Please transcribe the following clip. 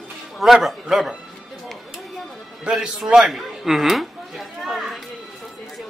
River, river. Very slimy.